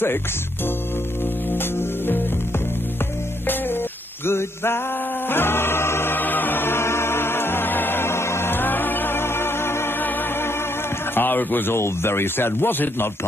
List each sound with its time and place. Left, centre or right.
1.6 s music: left
4.3 s music: left
11.1 s speech: left